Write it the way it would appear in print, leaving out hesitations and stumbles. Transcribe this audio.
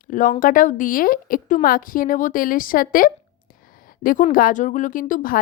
লঙ্কাটাও দিয়ে একটু মাখিয়ে নেব তেলের সাথে। দেখুন গাজরগুলো কিন্তু